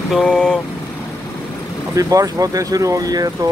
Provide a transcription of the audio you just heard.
तो अभी बारिश बहुत तेज़ शुरू हो गई है, तो।